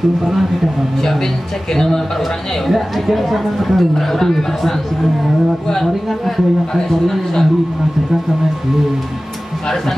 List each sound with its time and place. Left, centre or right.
0.2 s speech: centre
1.7 s speech: centre
2.7 s speech: centre
6.2 s speech: centre